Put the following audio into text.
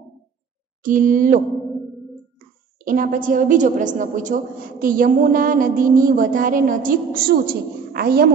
કિલ્લો. એના પછી હવે બીજો પ્રશ્ન પૂછ્યો કે યમુના નદીની વધારે નજીક શું છે? આ યમુના.